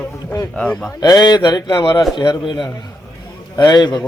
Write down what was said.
એ દરેકના મારા ચહેરભાઈના, એ ભગવાન.